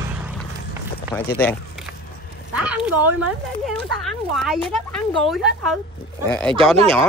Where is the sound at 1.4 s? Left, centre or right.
Centre.